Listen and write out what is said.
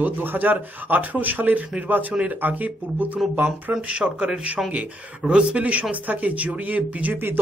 2018 সালের নির্বাচনের আগে পূর্বতন বামফ্রন্ট সরকারের সঙ্গে রোজভ্যালি সংস্থাকে জড়িয়ে বিজেপি।